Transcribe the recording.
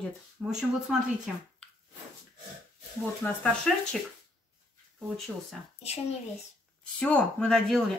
В общем, вот смотрите. Вот у нас торшерчик получился. Еще не весь. Все, мы доделали.